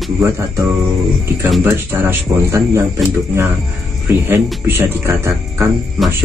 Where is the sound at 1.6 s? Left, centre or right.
Right.